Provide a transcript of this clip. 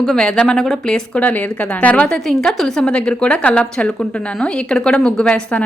ముగ్గు వేద్దామన్నా కూడా ప్లేస్ కూడా లేదు కదా. తర్వాత అయితే ఇంకా తులసమ్మ దగ్గర కూడా కల్లాపు చల్లుకుంటున్నాను. ఇక్కడ కూడా ముగ్గు వేస్తాను.